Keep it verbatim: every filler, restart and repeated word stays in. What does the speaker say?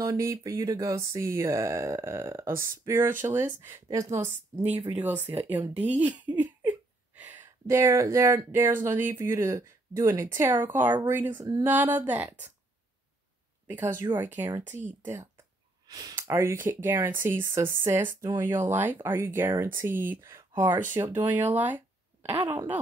No need for you to go see a, a, a spiritualist. There's no need for you to go see a M D. there, there, there's no need for you to do any tarot card readings. None of that. Because you are guaranteed death. Are you guaranteed success during your life? Are you guaranteed hardship during your life? I don't know.